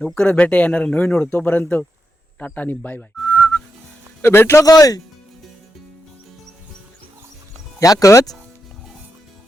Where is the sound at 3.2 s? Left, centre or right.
Centre.